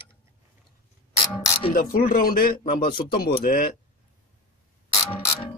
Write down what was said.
இந்த full round நம்ம சுத்தும் போது.